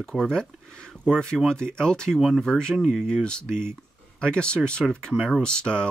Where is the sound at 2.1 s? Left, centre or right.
Centre.